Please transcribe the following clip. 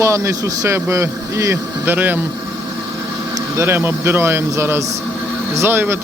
Ланець у себе і дерем, обдираємо зараз зайве.